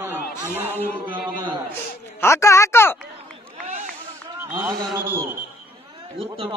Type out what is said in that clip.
ಕಲ್ಲಾಪುರ ಗ್ರಾಮದ ಹಾಕೋ ಹಾಕೋ ಆಟಗಾರರು ಉತ್ತಮ.